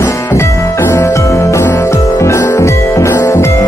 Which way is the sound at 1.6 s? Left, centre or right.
Left.